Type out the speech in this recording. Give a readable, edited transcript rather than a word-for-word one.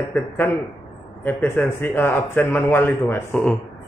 Aktifkan efisiensi absen manual itu, Mas.